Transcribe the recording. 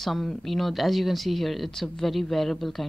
Some, you know, as you can see here, it's a very wearable kind.